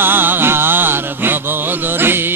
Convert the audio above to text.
ভবদরি।